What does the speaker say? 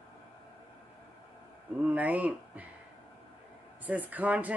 Night. It says